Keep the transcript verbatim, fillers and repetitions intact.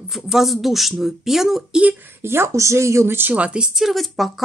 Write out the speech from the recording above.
в воздушную пену, и я уже ее начала тестировать, пока